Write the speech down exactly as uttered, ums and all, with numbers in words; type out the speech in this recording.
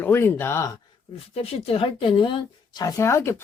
올린다. 그리고 스텝 시트 할 때는 자세하게.